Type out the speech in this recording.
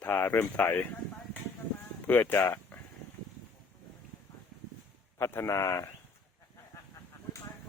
ธาเริ่มใส เพื่อจะ พัฒนา